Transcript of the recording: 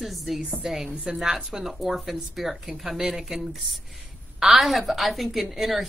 These things, and that's when the orphan spirit can come in. It can, I think in inner